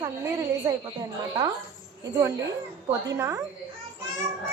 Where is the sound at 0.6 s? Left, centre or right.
Centre.